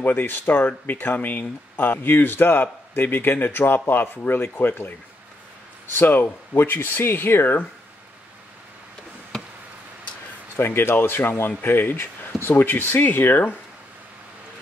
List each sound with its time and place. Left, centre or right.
0.0 s speech: left
5.9 s speech: left
9.3 s a sound: centre
10.5 s speech: left